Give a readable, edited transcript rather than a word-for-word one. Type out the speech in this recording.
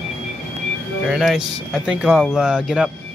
Very nice. I think I'll get up.